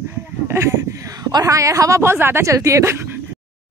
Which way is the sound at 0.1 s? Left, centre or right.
Right.